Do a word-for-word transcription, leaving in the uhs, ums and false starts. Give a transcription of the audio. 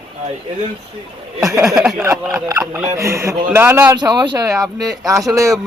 Agency. না না, সমস্যা নেই। আপনি আসলে।